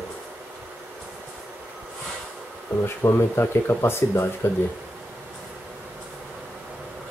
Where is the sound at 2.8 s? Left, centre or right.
Left.